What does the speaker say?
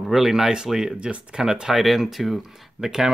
Really nicely, just kind of tied into the camera.